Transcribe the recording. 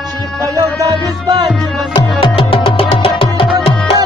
چې په یو تعویذ باندې.